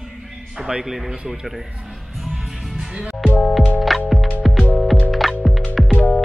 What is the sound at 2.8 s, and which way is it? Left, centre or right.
Music, centre.